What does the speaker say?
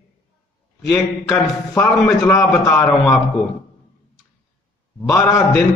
ये कंफर्म इतला बता रहा हूं आपको, 12 दिन।